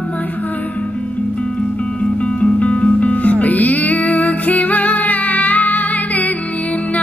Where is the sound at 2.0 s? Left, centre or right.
Left.